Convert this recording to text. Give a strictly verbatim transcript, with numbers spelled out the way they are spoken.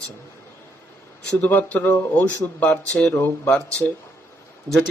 শুধুমাত্র ঔষধ বাড়ছে, রোগ বাড়ছে। জটিল।